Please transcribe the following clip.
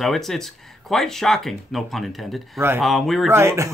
So it's quite shocking, no pun intended. Right. We were